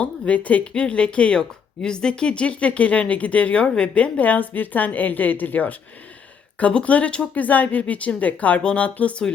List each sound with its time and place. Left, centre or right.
0.0 s speech: left
7.4 s speech: left